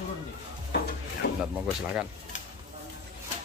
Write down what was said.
Ya, minat monggo silakan.